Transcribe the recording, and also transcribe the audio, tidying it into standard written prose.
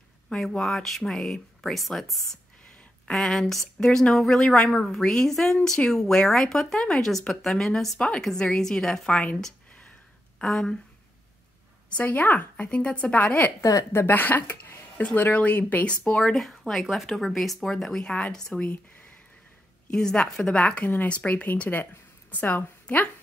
My watch, my bracelets. And there's no really rhyme or reason to where I put them. I just put them in a spot because they're easy to find. So yeah, I think that's about it. The back is literally baseboard, like leftover baseboard that we had. So we used that for the back and then I spray painted it. So yeah.